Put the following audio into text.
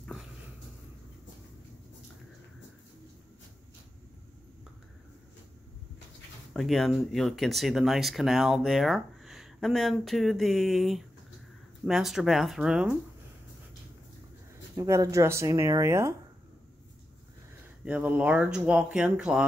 Again, you can see the nice canal there. And then to the master bathroom, you've got a dressing area. You have a large walk-in closet.